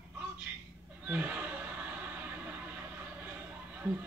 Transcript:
Blue cheese.